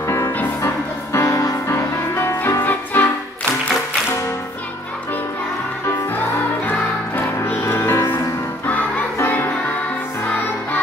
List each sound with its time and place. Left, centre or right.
0.0 s music: left
1.7 s music: left
2.6 s music: left
6.1 s music: left
7.3 s music: left
8.6 s crowd: left